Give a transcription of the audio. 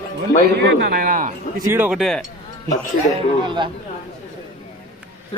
Mydukur. Seed ఒకటే.